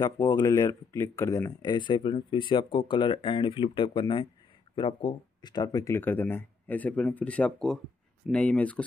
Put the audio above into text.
आपको अगले लेयर पर क्लिक कर देना है। ऐसे फ्रेंड्स फिर से आपको colour and flip tap करना है, फिर आपको स्टार पे क्लिक कर देना है। ऐसे फ्रेंड्स फिर से आपको नई इमेज को।